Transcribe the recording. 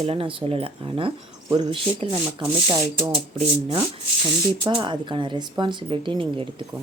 நான் சொல்லலை. ஆனால் ஒரு விஷயத்தில் நம்ம கமிட் ஆகிட்டோம் அப்படின்னா கண்டிப்பாக அதுக்கான ரெஸ்பான்சிபிலிட்டி நீங்கள் எடுத்துக்கோங்க.